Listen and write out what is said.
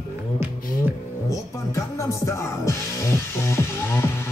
오빤 강남스타일.